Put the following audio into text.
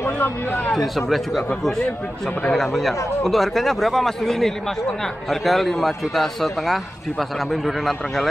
Disembelih juga bagus. Seperti ini kambingnya. Untuk harganya berapa Mas Dwi ini? 5,5. Harga 5,5 juta di Pasar Kambing Durenan Trenggalek.